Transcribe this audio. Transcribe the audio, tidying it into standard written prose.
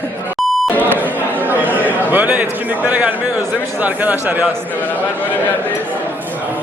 Böyle etkinliklere gelmeyi özlemişiz arkadaşlar Yasin'le beraber. Böyle bir yerdeyiz.